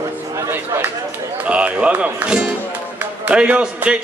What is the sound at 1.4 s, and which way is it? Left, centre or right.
Music, right.